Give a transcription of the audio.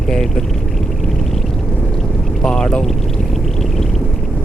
ആയിട്ട് പാടവും.